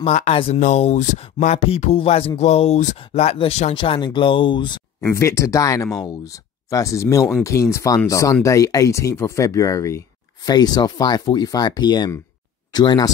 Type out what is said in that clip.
My eyes and nose, my people rise and grows, like the sunshine and glows. Invicta Dynamos versus Milton Keynes Thunder, Sunday 18th of February. Face off 5:45 p.m. Join us.